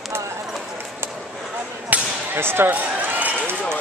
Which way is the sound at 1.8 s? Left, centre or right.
Right.